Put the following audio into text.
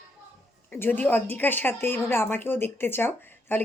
যদি অদ্রিকার সাথে এইভাবে আমাকেও দেখতে চাও তাহলে।